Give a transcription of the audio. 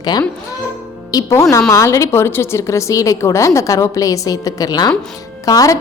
இப்போது நம்ம ஆல்ரெடி பொரிச்சு வச்சுருக்கிற சீடை கூட இந்த கருவேப்பிலையை சேர்த்துக்கலாம்.